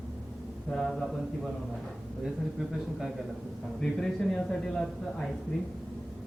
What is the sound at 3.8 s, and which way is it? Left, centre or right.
A man's voice, centre.